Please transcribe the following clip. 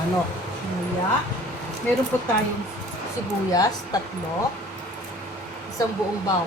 Manok. Luya. Meron po tayong sibuyas, tatlo. Isang buong bawang.